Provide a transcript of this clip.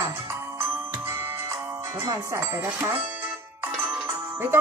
น้ำมันใส่ไปนะคะ ไม่ต้อง